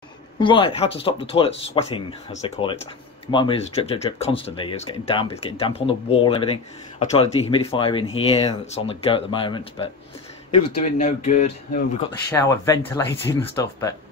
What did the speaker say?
Right, how to stop the toilet sweating, as they call it. Mine was drip, drip, drip constantly. It's getting damp on the wall and everything. I tried a dehumidifier in here that's on the go at the moment, but it was doing no good. Oh, we've got the shower ventilated and stuff, but